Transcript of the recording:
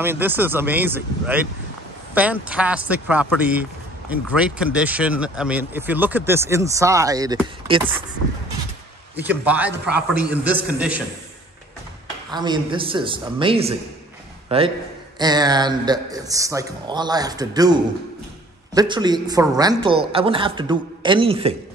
I mean, this is amazing, right? Fantastic property in great condition. I mean, if you look at this inside, you can buy the property in this condition. I mean, this is amazing, right? And it's like all I have to do, literally for rental, I wouldn't have to do anything.